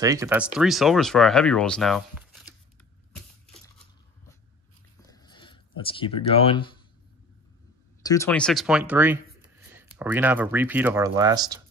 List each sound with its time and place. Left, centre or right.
0.0 s speech: centre
5.0 s a sound: centre
8.0 s speech: centre